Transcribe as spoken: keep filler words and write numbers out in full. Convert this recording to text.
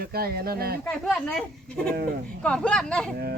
ใกล้อันนั้นนะ อยู่ใกล้เพื่อนเลย เออ กอดเพื่อนเลย เออ.